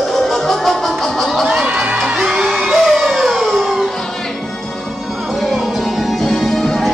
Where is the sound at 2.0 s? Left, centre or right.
Centre.